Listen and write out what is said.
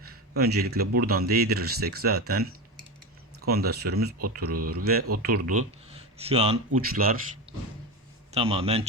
Öncelikle buradan değdirirsek zaten kondansatörümüz oturur ve oturdu. Şu an uçlar tamamen.